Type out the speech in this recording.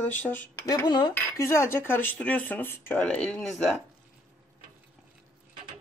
Arkadaşlar ve bunu güzelce karıştırıyorsunuz. Şöyle elinizle.